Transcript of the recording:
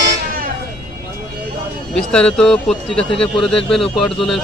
বিস্তারিত পত্রিকা থেকে পড়ে দেখবেন। উপার্জনের।